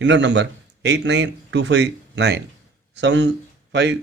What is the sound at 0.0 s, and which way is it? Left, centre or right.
A man's voice, right.